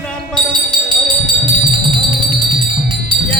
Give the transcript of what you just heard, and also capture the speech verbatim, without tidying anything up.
நான் பதம்.